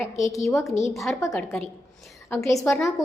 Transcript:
એક યુવકની ધરપકડ કરી. અંકલેશ્વરના.